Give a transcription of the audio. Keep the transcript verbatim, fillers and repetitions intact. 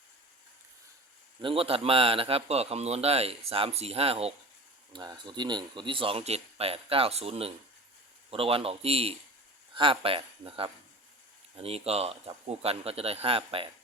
แล้วงวดถัดมานะครับก็คำนวณได้ สาม สี่ ห้า หก อ่าสูตรที่ หนึ่ง สูตรที่ สอง เจ็ด แปด เก้า ศูนย์ หนึ่ง ผลรางวัลออกที่ ห้า แปด นะครับ อันนี้ก็จับคู่กันก็จะได้ ห้า แปด